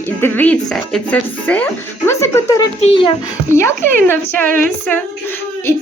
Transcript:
І дивіться, і це все музикотерапія. Як я і навчаюся. І